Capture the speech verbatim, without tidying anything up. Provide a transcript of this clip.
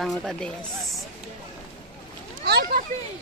Bangladesh.